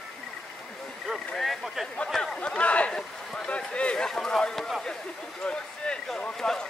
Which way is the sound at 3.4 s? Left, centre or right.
Left.